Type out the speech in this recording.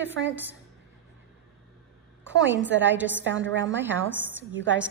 Different coins that I just found around my house. You guys